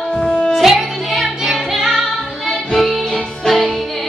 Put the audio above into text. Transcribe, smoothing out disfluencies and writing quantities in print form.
Tear the damn thing down and let me explain it.